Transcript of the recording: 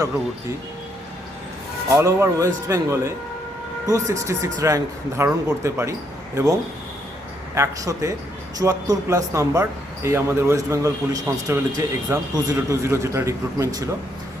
Chakraborty all over West বেঙ্গলে 266 rank ধারণ করতে পারি এবং 100-তে 74+ নাম্বার এই আমাদের ওয়েস্ট বেঙ্গল পুলিশ কনস্টেবলের যে এক্সাম 2020 যেটা রিক্রুটমেন্ট ছিল।